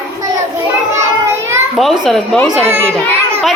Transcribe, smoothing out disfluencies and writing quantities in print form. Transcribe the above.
બહુ સરસ, બહુ સરસ બેટા.